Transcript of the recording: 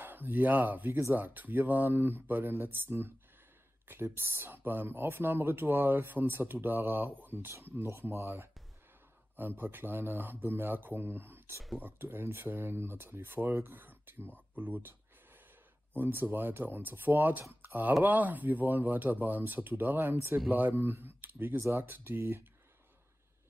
Ja, wie gesagt, wir waren bei den letzten Clips beim Aufnahmeritual von Satudarah und nochmal ein paar kleine Bemerkungen zu aktuellen Fällen, Nathalie Volk, Timo Akbulut und so weiter und so fort. Aber wir wollen weiter beim Satudarah MC bleiben. Wie gesagt, die